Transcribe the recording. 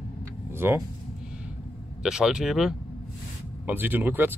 So. Der Schalthebel. Man sieht den Rückwärts.